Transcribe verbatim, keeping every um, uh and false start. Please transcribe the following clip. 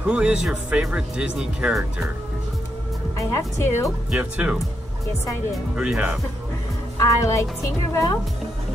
Who is your favorite Disney character? I have two. You have two? Yes, I do. Who do you have? I like Tinkerbell.